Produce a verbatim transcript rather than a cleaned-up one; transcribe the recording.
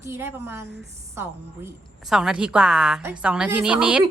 กี้ได้ประมาณสองวิ สองนาทีกว่า สองนาทีนิด